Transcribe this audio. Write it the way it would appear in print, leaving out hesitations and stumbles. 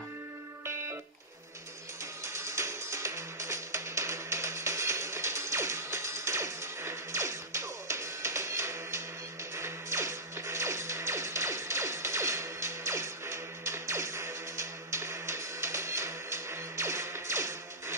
(no speech)